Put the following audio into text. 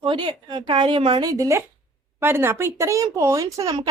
ഒരു കാര്യമാണ് ഇതിൽ വരുന്നത്. അപ്പോൾ ഇത്രയും പോയിന്റ്സ് നമുക്ക്.